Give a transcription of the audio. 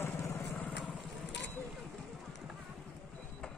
(no speech)